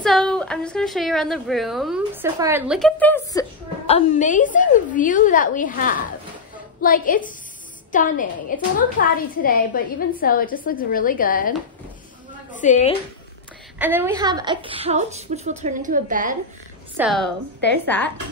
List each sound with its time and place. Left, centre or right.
0.0 s a woman's voice: centre
3.8 s a woman's voice: centre
12.5 s a woman's voice: centre
13.7 s a woman's voice: centre; by 16.3 s right
16.9 s a woman's voice: centre